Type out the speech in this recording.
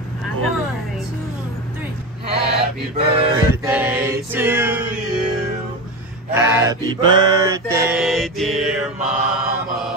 1, 2, 3. Happy birthday to you. Happy birthday, dear mama.